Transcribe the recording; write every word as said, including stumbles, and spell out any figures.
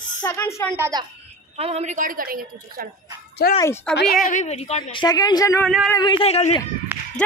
Second stunt आजा, हम हम रिकॉर्ड करेंगे तुझे। चलो चलो गाइस अभी है अभी रिकॉर्ड में सेकंड स्टंट होने वाला मेरी साइकिल से।